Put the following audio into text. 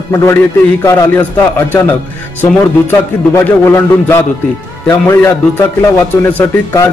मठवाडी येथे ही कार आली असता अचानक समोर दुचाकी दुभाजक ओलांडून जात होती. त्यामुळे या दुचाकीला वाचवण्यासाठी कार.